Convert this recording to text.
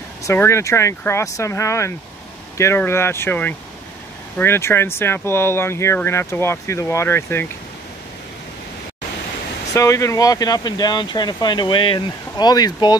So we're gonna try and cross somehow and get over to that showing. We're gonna try and sample all along here. We're gonna have to walk through the water, I think. So we've been walking up and down trying to find a way, and all these boulders.